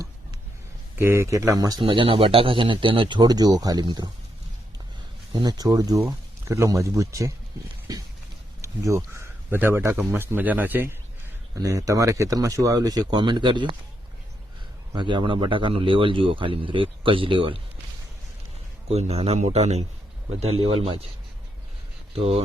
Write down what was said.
કે કેટલા મસ્ત મજાના બટાકા છે અને તેનો છોડ જુઓ ખાલી મિત્રો, તેનો છોડ જુઓ કેટલો મજબૂત છે. જો બધા બટાકા મસ્ત મજાના છે. અને તમારા ખેતરમાં શું આવેલું છે કોમેન્ટ કરજો. બાકી આપણા બટાકાનું લેવલ જુઓ ખાલી મિત્રો, એક જ લેવલ, કોઈ નાના મોટા નહીં, બધા લેવલમાં જ. તો.